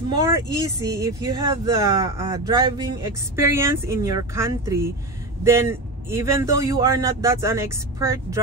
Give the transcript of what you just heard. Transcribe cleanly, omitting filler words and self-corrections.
More easy if you have the driving experience in your country, then even though you are not that an expert